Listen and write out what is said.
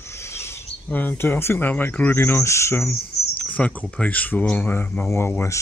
And I think that'll make a really nice focal piece for my Wild West.